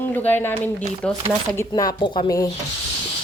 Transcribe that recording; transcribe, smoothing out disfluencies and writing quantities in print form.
Lugar namin dito, nasa gitna po kami.